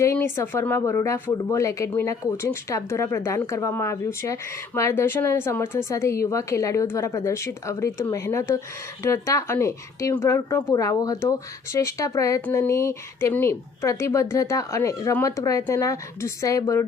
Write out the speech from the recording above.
વિજયની સફરમાં Baroda football એકેડમીના coaching staff દ્વારા પ્રદાન કરવામાં આવ્યું છે. માર્ગદર્શન અને સમર્થન સાથે યુવા ખેલાડીઓ દ્વારા પ્રદર્શિત અવિરત મહેનત, દ્રઢતા અને ટીમવર્કનો પુરાવો હતો. શ્રેષ્ઠતા પ્રત્યેની તેમની પ્રતિબદ્ધતા અને રમત પ્રત્યેના જુસ્સાએ બરોડા.